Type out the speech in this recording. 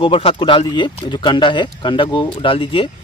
गोबर खाद को डाल दीजिए, ये जो कंडा है कंडा को डाल दीजिए।